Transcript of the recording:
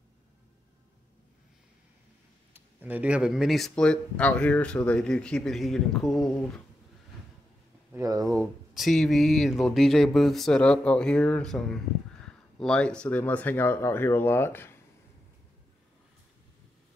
And they do have a mini split out here, so they do keep it heated and cooled. They got a little TV and a little DJ booth set up out here, some lights, so they must hang out out here a lot.